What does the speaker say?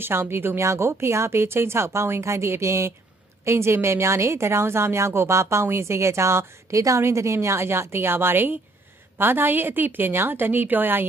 ရှောင်ပြည်သူများကို ဖိအားပေးချိန်ချောက်ပါဝင်ခိုင်းသည့်အပြင် အိမ်ခြေမဲ့များနှင့် တရောင်းစားများကိုပါ ပါဝင်စေခဲ့ကြောင်း ဒေသတွင်းသတင်းများအရ သိရပါသည်။ ဘာသာရေးအသိပညာ တနည်းပြောရရ